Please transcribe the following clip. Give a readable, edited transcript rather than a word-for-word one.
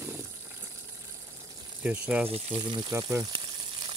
Jeszcze raz otworzymy klapę.